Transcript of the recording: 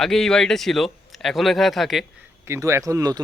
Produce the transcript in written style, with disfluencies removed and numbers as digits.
আগে এই বাড়িটা ছিল, এখনও এখানে থাকে, কিন্তু এখন নতুন।